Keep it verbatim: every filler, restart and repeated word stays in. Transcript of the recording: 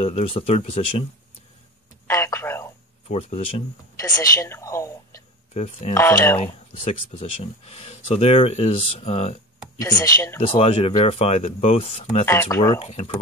There's the third position. Acro. Fourth position. Position hold. Fifth, and Auto. Finally the sixth position. So there is, uh, you can, this allows you to verify that both methods Acro. Work and provide.